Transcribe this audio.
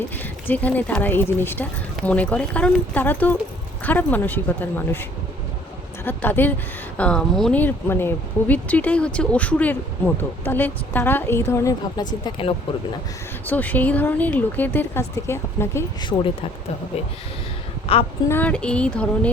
যেখানে তারা এই জিনিসটা মনে করে, কারণ তারা তো খারাপ মানসিকতার মানুষ। তারা তাদের মনের মানে প্রবৃত্তিটাই হচ্ছে অসুরের মতো। তাহলে তারা এই ধরনের ভাবনা চিন্তা কেন করবে না? সো সেই ধরনের লোকেদের কাছ থেকে আপনাকে সরে থাকতে হবে। আপনার এই ধরনের।